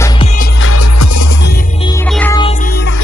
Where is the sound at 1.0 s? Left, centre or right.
Left.